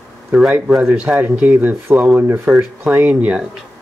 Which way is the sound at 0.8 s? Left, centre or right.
Centre.